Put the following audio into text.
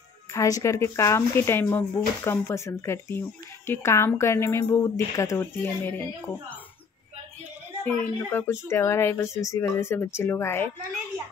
खास करके काम के टाइम में बहुत कम पसंद करती हूँ कि काम करने में बहुत दिक्कत होती है मेरे को। इन लोग का कुछ त्यौहार है, बस उसी वजह से बच्चे लोग आए।